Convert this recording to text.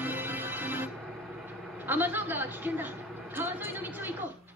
アマゾン川は危険だ。川沿いの道を行こう。